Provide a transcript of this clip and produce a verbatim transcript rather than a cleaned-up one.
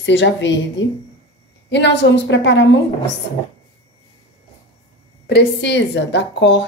Seja verde. E nós vamos preparar a manguça. Precisa da cor.